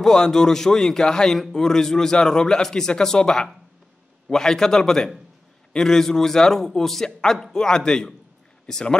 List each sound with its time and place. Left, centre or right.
0.0 s a man's voice: centre